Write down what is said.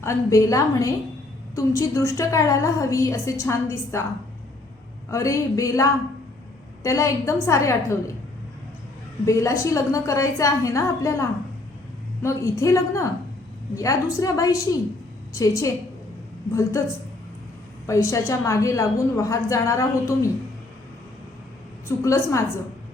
अन बेला म्हणे तुमची दृष्ट काढायला हवी, असे छान दिसता. अरे बेला! त्याला एकदम सारे आठवले. बेलाशी लग्न करायचं आहे ना आपल्याला? मग इथे लग्न? या दुसऱ्या बाईशी? छे छे, भलतंच. पैशाच्या मागे लागून वाहत जाणारा होतो मी. चुकलंच माझं.